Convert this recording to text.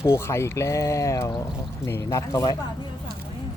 ปูไข่อีกแล้ว นี่นัดเขาไว้ เปล่าที่เราสั่งไว้